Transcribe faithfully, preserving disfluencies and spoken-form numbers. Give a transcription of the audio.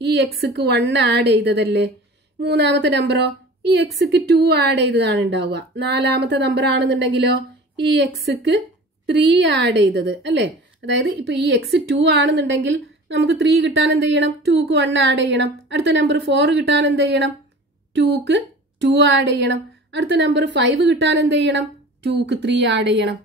ഈ എക്സ്ക്ക് one add ചെയ്തതല്ലേ? മൂന്നാമത്തെ നമ്പറോ ഈ എക്സ്ക്ക് ടു ആഡ് ചെയ്തതാണ് ഉണ്ടാവുക. നാലാമത്തെ നമ്പർ ആണെന്നുണ്ടെങ്കിലോ ഈ എക്സ്ക്ക് ത്രീ ആഡ് ചെയ്തത് അല്ലേ? അതായത് ഇപ്പൊ ഈ എക്സ് ടു ആണെന്നുണ്ടെങ്കിൽ നമുക്ക് ത്രീ കിട്ടാൻ എന്ത് ചെയ്യണം? Took one add ചെയ്യണം. അടുത്ത നമ്പർ ഫോർ കിട്ടാൻ എന്ത് ചെയ്യണം? Took to add ചെയ്യണം. അടുത്ത നമ്പർ ഫൈവ് കിട്ടാൻ എന്ത് ചെയ്യണം? Took three add ചെയ്യണം.